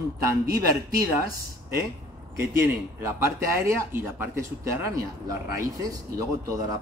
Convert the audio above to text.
Tan divertidas, ¿eh? Que tienen la parte aérea y la parte subterránea, las raíces y luego toda la